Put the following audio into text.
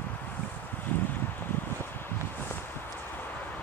(no speech)